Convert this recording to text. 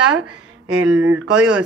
El código de